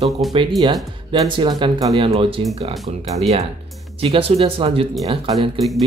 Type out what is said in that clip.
Tokopedia dan silahkan kalian login ke akun kalian. Jika sudah, selanjutnya kalian klik.